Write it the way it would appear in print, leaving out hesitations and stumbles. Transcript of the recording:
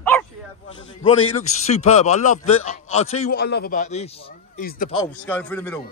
Ronnie, it looks superb. I love the. I'll tell you what I love about this is the pulse going through the middle.